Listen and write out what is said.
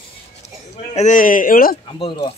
இது எவ்வளோ? 50 ரூபா.